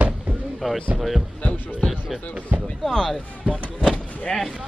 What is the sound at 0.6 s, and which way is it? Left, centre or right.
Speech, centre.